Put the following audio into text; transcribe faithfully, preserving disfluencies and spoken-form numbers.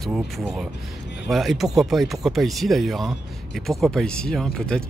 Pour euh, voilà, et pourquoi pas, et pourquoi pas ici d'ailleurs, hein. Et pourquoi pas ici, hein, peut-être.